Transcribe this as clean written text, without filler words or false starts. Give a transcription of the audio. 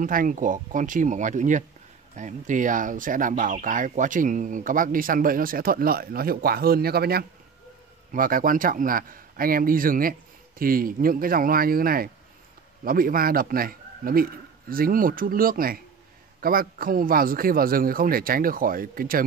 Thanh của con chim ở ngoài tự nhiên. Đấy, thì sẽ đảm bảo cái quá trình các bác đi săn bẫy nó sẽ thuận lợi, nó hiệu quả hơn nhé các bác nhé. Và cái quan trọng là anh em đi rừng ấy thì những cái dòng loa như thế này nó bị va đập này, nó bị dính một chút nước này, các bác không vào, khi vào rừng thì không thể tránh được khỏi cái trời.